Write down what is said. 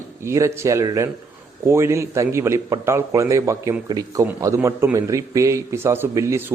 ஈரச்சேலையுடன் கோயிலில் தங்கி வழிபட்டால் குழந்தை பாக்கியம் கிடைக்கும். அது மட்டுமின்றி பேய், பிசாசு, பில்லி.